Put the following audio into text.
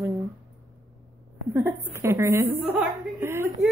That's Karen. Sorry.